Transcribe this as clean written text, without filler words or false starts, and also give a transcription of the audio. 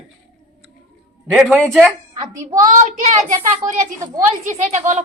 Date হয়েছে। আর দিব ওইটা যেটা করিয়াছি তো বলছি সেটা গল্প।